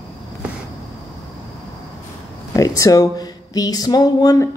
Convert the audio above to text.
Right, so the small one,